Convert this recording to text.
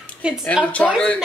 It's and the chocolate.